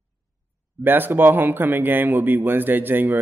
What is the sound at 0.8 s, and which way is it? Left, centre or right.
A man's voice, right.